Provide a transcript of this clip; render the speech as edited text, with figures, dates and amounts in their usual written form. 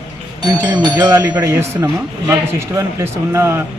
నుంచి మేము ఉద్యోగాలు ఇక్కడ చేస్తున్నాము. మాకు 61+ ఉన్న.